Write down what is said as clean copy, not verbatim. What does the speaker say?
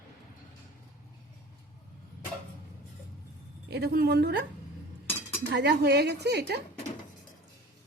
এই দেখুন বন্ধুরা, ভাজা হয়ে গেছে এটা।